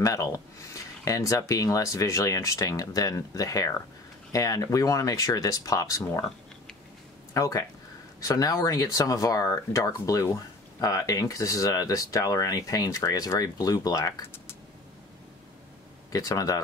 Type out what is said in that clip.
Metal ends up being less visually interesting than the hair. And we want to make sure this pops more. Okay, so now we're going to get some of our dark blue ink. This is this Daler-Rowney Payne's Gray. It's a very blue-black. Get some of that.